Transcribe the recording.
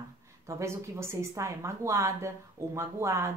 Talvez o que você está é magoada ou magoado.